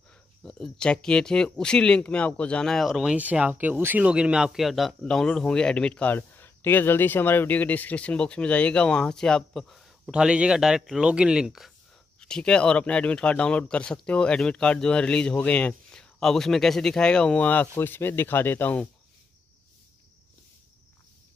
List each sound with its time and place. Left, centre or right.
0.4 s speech: centre
2.9 s speech: centre
3.2 s speech: right
4.0 s speech: centre
5.0 s speech: centre
6.1 s speech: left; by 10.1 s centre
10.1 s speech: centre
12.2 s speech: centre
17.5 s speech: left